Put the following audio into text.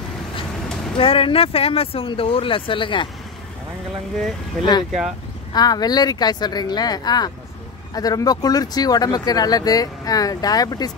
வேற என்ன ஃபேமஸ் இந்த ஊரில் சொல்லுங்க? பனங்கிழங்கு, வெள்ளரிக்காய். வெள்ளரிக்காய் சொல்கிறீங்களே. அது ரொம்ப குளிர்ச்சி, உடம்புக்கு நல்லது. டயபெட்டிஸ்.